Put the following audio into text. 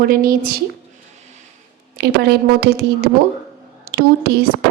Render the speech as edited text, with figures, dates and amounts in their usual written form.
ভরে নিয়েছি। এবার এর মধ্যে দিয়ে দেবো 2 টিস্পুন।